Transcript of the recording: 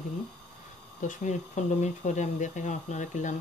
দিমু। 10 minute, 15 minute পরে আমি দেখাইরাম আপনারারে কিলান।